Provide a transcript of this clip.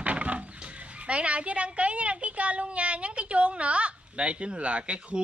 Bạn nào chưa đăng ký nhớ đăng ký kênh luôn nha, nhấn cái chuông nữa. Đây chính là cái khu.